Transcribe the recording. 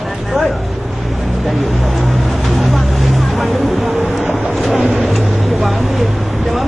เฮ้ย ได้อยู่ หวังดิแต่ว่า